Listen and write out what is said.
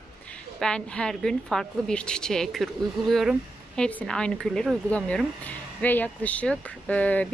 Ben her gün farklı bir çiçeğe kür uyguluyorum. Hepsini aynı kürleri uygulamıyorum. Ve yaklaşık